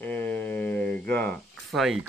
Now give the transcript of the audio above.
が臭い。